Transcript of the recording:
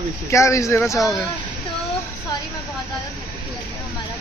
क्या विश देना चाहोगे? तो सॉरी, मैं बहुत ज़्यादा थकी लग रही हूँ, हमारा।